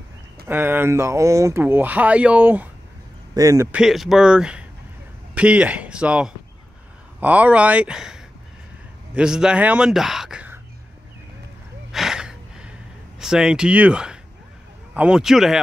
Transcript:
And on through Ohio, then to Pittsburgh, PA. So, all right, this is the Hammond Doc saying to you, I want you to have